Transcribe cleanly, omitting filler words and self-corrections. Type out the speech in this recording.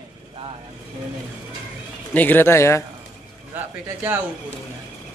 Nah, yang di sini. Ini Greta ya. Enggak beda jauh burungnya.